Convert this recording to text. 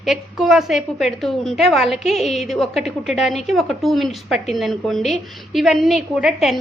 ఎక్కువసేపు పెడుతూ ఉంటే వాళ్ళకి ఇది ఒక్కటి కుట్టడానికి ఒక 2 మినిట్స్ పట్టింది అనుకోండి. ఇవన్నీ కూడా 10.